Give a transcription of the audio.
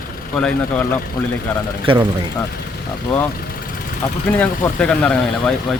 കൊലയിൽ നിന്നൊക്കെ വെള്ളം ഉള്ളിലേക്ക് കയറാൻ തുടങ്ങി. കയറാൻ തുടങ്ങി. അപ്പോൾ പിന്നെ ഞങ്ങൾക്ക് പുറത്തേക്ക് ഒന്നും ഇറങ്ങാൻ കഴിയില്ല.